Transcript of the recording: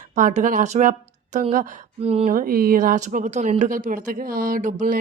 పాటుగా రాష్ట్ర వ్యాప్తంగా ఈ రాష్ట్ర ప్రభుత్వం రెండు కలిపి విడతగా డబ్బులు.